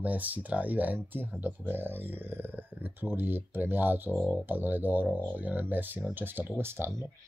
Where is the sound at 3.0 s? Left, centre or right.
Right.